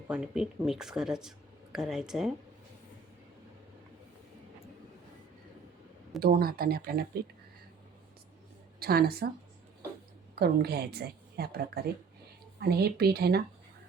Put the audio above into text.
आणि पीठ मिक्स करायचं आहे. दोन हाताने आपल्याला पीठ छान असं करून घ्यायचं आहे ह्या प्रकारे. आणि हे पीठ आहे ना.